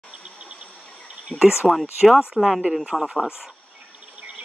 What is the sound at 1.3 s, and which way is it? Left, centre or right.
Speech, centre.